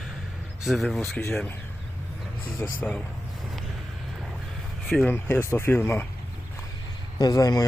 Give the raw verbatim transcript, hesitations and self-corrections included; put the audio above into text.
Z wywózki ziemi. Z zestawu. Film, jest to firma nie zajmująca.